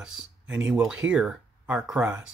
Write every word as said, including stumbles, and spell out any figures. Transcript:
And He will hear our cries.